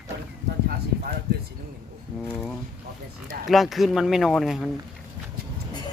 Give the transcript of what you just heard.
ตอนเช้าสีฟ้าแล้วคืนสีน้ำเงิน โอ้ ออกเป็นสีได้ กลางคืนมันไม่นอนไงมัน